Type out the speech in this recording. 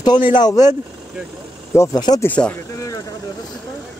כפתור נעילה עובד? כן. יופי, עכשיו תיסע. רגע, תן לי רגע לקחת ברוורס טיפה.